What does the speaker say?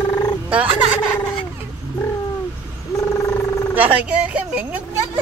Rồi cái miệng nhúc nhích.